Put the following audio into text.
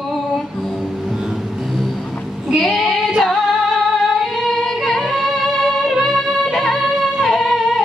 ጌታ ይቅር በለን።